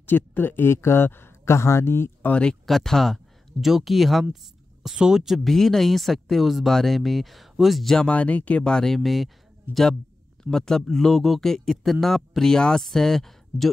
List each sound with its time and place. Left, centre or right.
0.0 s speech: left
2.2 s speech: centre
2.6 s speech: centre
8.1 s speech: left; by 9.3 s centre
10.5 s speech: centre